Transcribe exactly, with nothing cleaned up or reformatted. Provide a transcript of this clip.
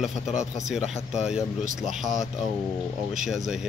لفترات قصيرة حتى يعملوا إصلاحات أو أو أشياء زي هيك.